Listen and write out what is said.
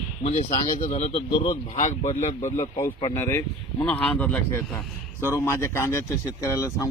म्हणजे सांगायचं झालं तर दररोज भाग बदलत बदलत पाऊस पडणार आहे, म्हणून हा अंदाज लक्षात यायचा. सर्व माझ्या कांद्याच्या शेतकऱ्याला सांगू.